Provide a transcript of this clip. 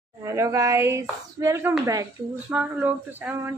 Hello guys, welcome back to Usman vlog. To 7।